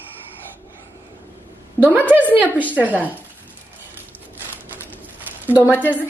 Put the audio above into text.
Domates mi yapıştırdın? Domatesi.